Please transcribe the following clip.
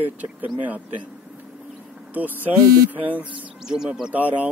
चक्कर में आते हैं। तो सेल्फ डिफेंस जो मैं बता रहा हूँ।